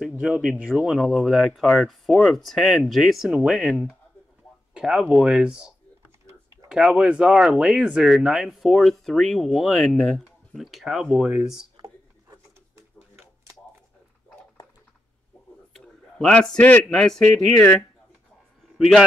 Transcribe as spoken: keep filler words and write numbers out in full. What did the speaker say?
Big Joe be drooling all over that card. Four of ten, Jason Witten. Cowboys. Cowboys are Laser nine four three one. The Cowboys. Last hit. Nice hit here. We got